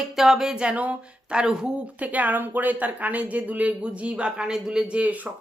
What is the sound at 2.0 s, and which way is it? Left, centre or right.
A woman's voice, right.